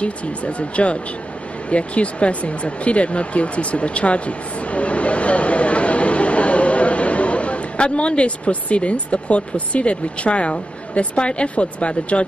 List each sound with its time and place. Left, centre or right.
0.0 s speech: left